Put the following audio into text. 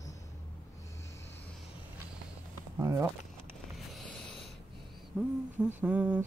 هيا.